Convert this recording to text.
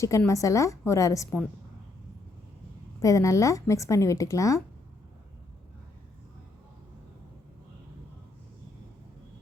Chicken masala ஒரு அரை spoon. இப்போ இதை நல்லா மிக்ஸ் பண்ணி விட்டுக்கலாம்.